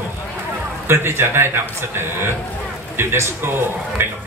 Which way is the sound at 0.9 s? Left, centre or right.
Right.